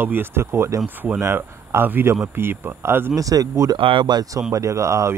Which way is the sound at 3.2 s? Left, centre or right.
Right.